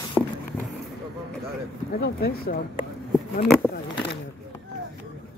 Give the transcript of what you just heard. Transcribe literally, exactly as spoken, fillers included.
I don't think so. Mommy's got his dinner.